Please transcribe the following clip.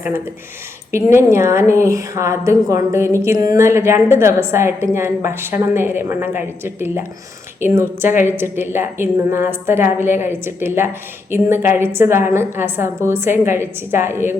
പിന്നെ ഞാൻ അതും കൊണ്ട് എനിക്ക് ഇന്നലെ 2 ദിവസമായിട്ട് ഞാൻ ഭക്ഷണം നേരെ വണ്ണം കഴിച്ചിട്ടില്ല. ഇന്ന് ഉച്ച കഴിച്ചിട്ടില്ല, ഇന്ന് നാസ്ത രാവിലെ കഴിച്ചിട്ടില്ല. ഇന്ന് കഴിച്ചതാണ് ആ സമൂസയും കഴിച്ച് ചായയും.